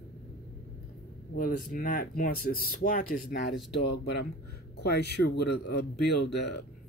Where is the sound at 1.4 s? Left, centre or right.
Left.